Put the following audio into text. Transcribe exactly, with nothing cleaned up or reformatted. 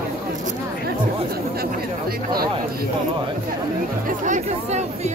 It's like a selfie.